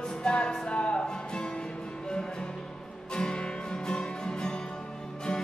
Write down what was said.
Steps out in the rain.